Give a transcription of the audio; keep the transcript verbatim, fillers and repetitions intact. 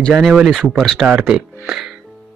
जाने वाले सुपरस्टार थे।